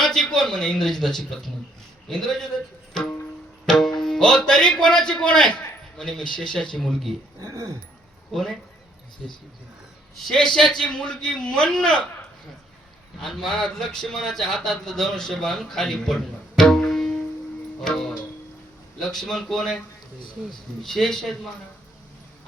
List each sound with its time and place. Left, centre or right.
0.0 s a man's voice: centre
3.7 s music: centre
4.0 s a man's voice: centre
7.3 s speech: right
8.3 s a man's voice: centre
13.2 s speech: centre
20.8 s speech: centre